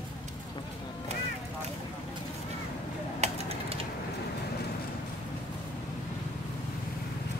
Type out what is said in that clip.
ចុះខាងក្រោម។